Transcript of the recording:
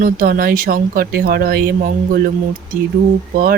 তনয় সংকটে হরয়ে মঙ্গলমূর্তি রূপ।